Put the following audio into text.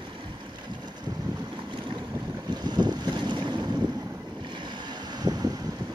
(no speech)